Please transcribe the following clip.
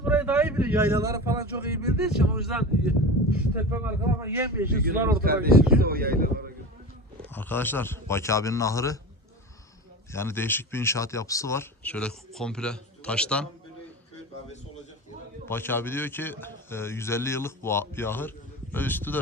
Burayı daha iyi biliyor. Yaylaları falan çok iyi bildiği için o yüzden şu tepenin arkada falan yemyeşil sular ortadan geçiyor. O yaylalara göre. Arkadaşlar, Baki abinin ahırı yani değişik bir inşaat yapısı var. Şöyle komple taştan. Baki abi diyor ki 150 yıllık bu bir ahır ve üstü de